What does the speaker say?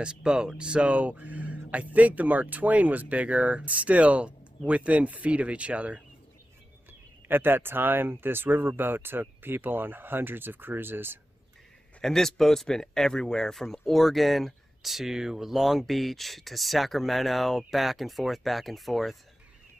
This boat. So I think the Mark Twain was bigger, still within feet of each other. At that time, this riverboat took people on hundreds of cruises. And this boat's been everywhere from Oregon to Long Beach to Sacramento, back and forth, back and forth.